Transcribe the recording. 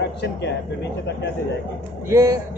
Action क्या है, फिर नीचे तक कैसे जाएगी? ये।